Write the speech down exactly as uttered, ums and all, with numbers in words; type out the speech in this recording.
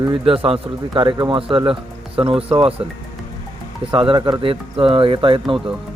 विविध सांस्कृतिक कार्यक्रम असेल, सणोत्सव असेल, ते साजरा करता येत येता येत नव्हतं.